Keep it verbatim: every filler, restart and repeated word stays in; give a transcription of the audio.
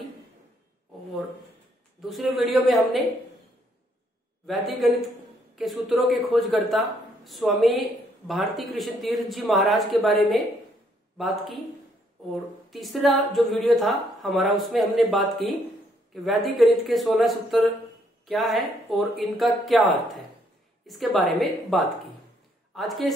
और दूसरे वीडियो में हमने वैदिक गणित के सूत्रों के खोजकर्ता स्वामी भारती कृष्ण तीर्थ जी महाराज के बारे में बात की और तीसरा जो वीडियो था हमारा उसमें हमने बात की कि वैदिक गणित के सोलह सूत्र क्या है और इनका क्या अर्थ है, इसके बारे में बात की। आज के।